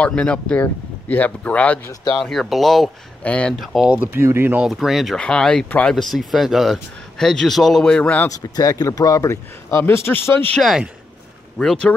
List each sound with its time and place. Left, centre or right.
0.0 s speech: centre
2.1 s speech: centre
3.2 s speech: centre
3.5 s speech: centre
4.0 s speech: right
4.6 s speech: centre
8.3 s a man's voice: left
11.5 s speech: centre